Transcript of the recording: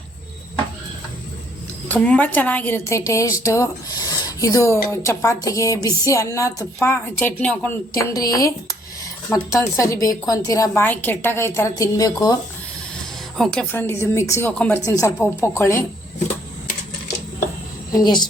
ತುಂಬ ಚೆನ್ನಾಗಿರುತ್ತೆ ಟೇಸ್ಟು ಇದು. ಚಪಾತಿಗೆ ಬಿಸಿ ಅನ್ನ, ತುಪ್ಪ, ಚಟ್ನಿ ಹಾಕೊಂಡು ತಿನ್ನಿರಿ. ಮತ್ತೊಂದು ಸರಿ ಬೇಕು ಅಂತೀರ. ಬಾಯಿ ಕೆಟ್ಟಾಗ ಈ ಥರ ತಿನ್ನಬೇಕು. ಓಕೆ ಫ್ರೆಂಡ್, ಇದು ಮಿಕ್ಸಿಗೆ ಹಾಕೊಂಬರ್ತೀನಿ. ಸ್ವಲ್ಪ ಉಪ್ಪು ಹಾಕ್ಕೊಳ್ಳಿ ನಿಮಗೆ ಎಷ್ಟು.